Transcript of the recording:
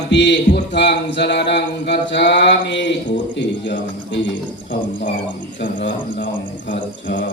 ปิ พุทธัง สรณัง คัจฉามิ ทุติยัมปิ ธัมมัง สรณัง คัจฉา